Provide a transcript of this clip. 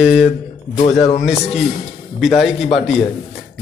ये 2019 की विदाई की बाटी है।